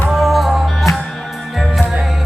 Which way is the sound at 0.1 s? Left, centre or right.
Centre.